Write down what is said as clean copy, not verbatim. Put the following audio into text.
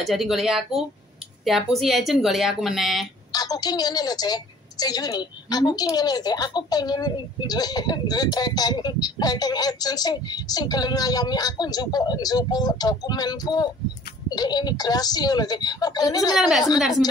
Jadi golek aku, dihapusi agent, golek aku meneh. Aku ki ngene lho, Cek. Cek Yuni, aku ki ngene, Cek. Aku pengen duwe tekeng agent sing gelem ngayomi aku njupuk dokumenku di imigrasi ngono, Cek. Mergane Sebentar, Mbak, sebentar, sebentar.